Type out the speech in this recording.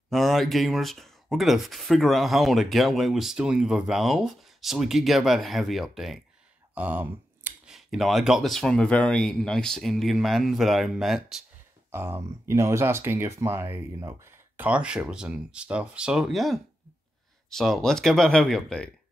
Alright, gamers, we're gonna figure out how to get away with stealing the valve so we can get that heavy update. You know, I got this from a very nice Indian man that I met. You know, I was asking if my, you know, car shit was and stuff. So, yeah. So, let's get that heavy update.